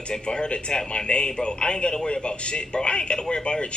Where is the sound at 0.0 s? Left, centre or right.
Left.